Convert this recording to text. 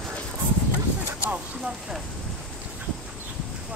Oh, she loves this.